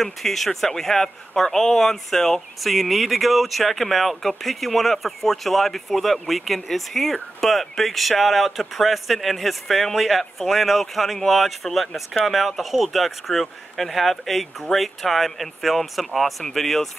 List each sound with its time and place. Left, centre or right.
0.0 s speech: centre